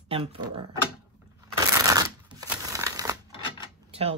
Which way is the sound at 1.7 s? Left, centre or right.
Centre.